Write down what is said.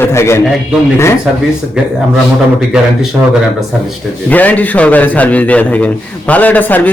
থাকেন। একদম নিখুঁত সার্ভিস, আমরা মোটামুটি গ্যারান্টি সহকারে আমরা সার্ভিসটা দিই। গ্যারান্টি সহকারে সার্ভিস দিয়ে থাকেন। ভালো একটা সার্ভিস।